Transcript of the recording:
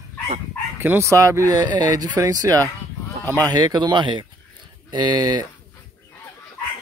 Que não sabe diferenciar a marreca do marreco.